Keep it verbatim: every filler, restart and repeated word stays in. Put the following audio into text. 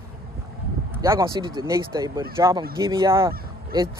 Y'all gonna see this the next day, but the job I'm giving y'all, it's